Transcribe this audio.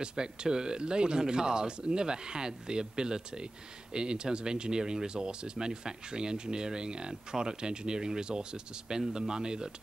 Respect to Leyland Cars never had the ability in terms of engineering resources, manufacturing engineering and product engineering resources, to spend the money that